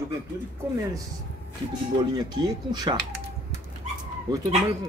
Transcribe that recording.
Juventude comendo esse tipo de bolinho aqui com chá. Hoje estou tomando